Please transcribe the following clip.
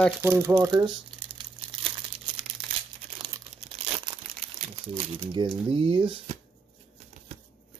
Planeswalkers. Let's see if we can get in these.